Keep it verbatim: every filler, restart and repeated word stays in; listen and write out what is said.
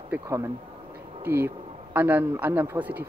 Bekommen, die anderen, anderen positiv.